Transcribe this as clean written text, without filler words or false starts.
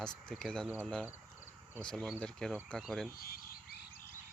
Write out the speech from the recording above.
থেকে যেন আল্লাহ মুসলমানদেরকে রক্ষা করেন।